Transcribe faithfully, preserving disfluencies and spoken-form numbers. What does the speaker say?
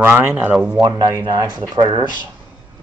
Ryan out of one ninety-nine for the Predators.